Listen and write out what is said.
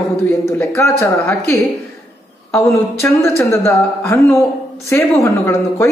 ಎಂದು ಲೆಕ್ಕಾಚಾರ ಹಾಕಿ ಅವನು ಚಂದ ಚಂದದ ಹಣ್ಣು, ಸೇಬು ಹಣ್ಣುಗಳನ್ನು.